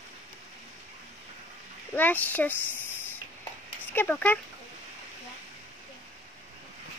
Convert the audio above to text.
Let's just skip, okay?